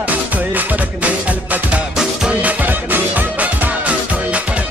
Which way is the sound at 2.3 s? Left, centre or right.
Right.